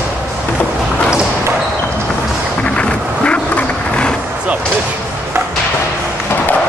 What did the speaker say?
What's up, bitch?